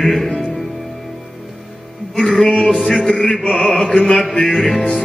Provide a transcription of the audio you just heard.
Бросит рыбак на берег.